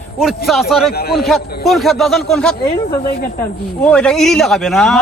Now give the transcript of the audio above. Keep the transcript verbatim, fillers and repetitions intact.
ওর চাচারে কোন খেত, কোন খেত বাজান, কোন খেত? এই চাচা, এই ক্ষেতটা আর কি। ও, এটা ইরি লাগাবে না?